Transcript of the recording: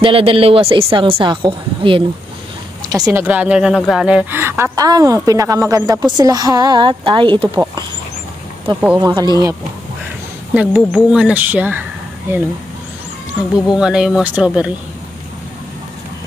Dala-dalawa sa isang sako. Ayan o. Kasi nag-runner na nag-runner. At ang pinakamaganda po sa lahat ay ito po. Ito po mga kalingap po. Nagbubunga na siya. Ayan o. Nagbubunga na yung mga strawberry.